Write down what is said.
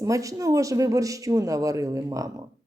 Смачного ж ви борщу наварили, мамо.